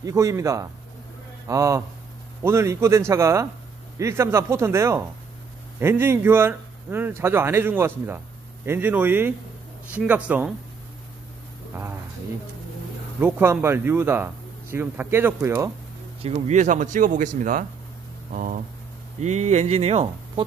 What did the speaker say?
이콕입니다. 오늘 입고된 차가 134 포터인데요. 엔진 교환을 자주 안 해준 것 같습니다. 엔진 오일 심각성. 이 로커 한발 뉴다 지금 다 깨졌고요. 지금 위에서 한번 찍어 보겠습니다. 이 엔진이요.